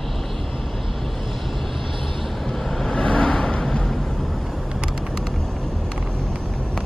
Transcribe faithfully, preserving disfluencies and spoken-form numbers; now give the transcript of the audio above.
(no speech)